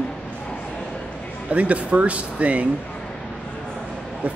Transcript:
I think the first thing